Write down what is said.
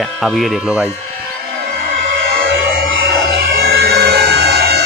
अब ये देख लो गाइस।